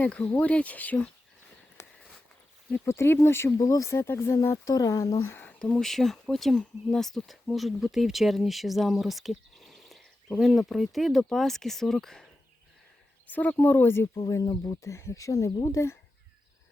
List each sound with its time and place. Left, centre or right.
0.0 s speech: centre
2.8 s speech: left
3.6 s speech: left
4.5 s speech: left
5.2 s speech: left
5.5 s a sound: centre
5.8 s speech: centre
13.2 s speech: left
14.4 s speech: left
14.8 s speech: left